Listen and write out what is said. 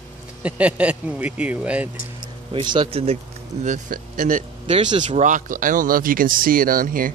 And we went, we slept in there's this rock. I don't know if you can see it on here.